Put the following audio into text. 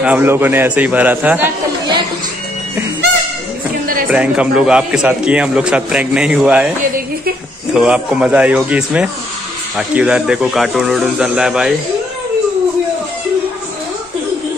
हम लोगों ने ऐसे ही भरा था। प्रैंक हम लोग आपके साथ किए, हम लोग साथ प्रैंक नहीं हुआ है, तो आपको मजा आई होगी इसमें। बाकी उधर देखो कार्टून वार्टून चल रहा है भाई।